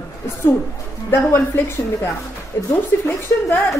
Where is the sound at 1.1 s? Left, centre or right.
Left.